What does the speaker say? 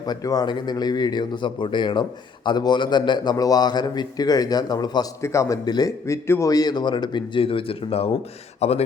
പറ്റുവാണെങ്കിൽ നിങ്ങൾ ഈ വീഡിയോ ഒന്ന് സപ്പോർട്ട് ചെയ്യണം. അതുപോലെ തന്നെ നമ്മൾ വാഹനം വിറ്റ് കഴിഞ്ഞാൽ നമ്മൾ ഫസ്റ്റ് കമൻറ്റിൽ വിറ്റ് പോയി എന്ന് പറഞ്ഞിട്ട് പിൻ ചെയ്ത് വെച്ചിട്ടുണ്ടാവും. അപ്പോൾ.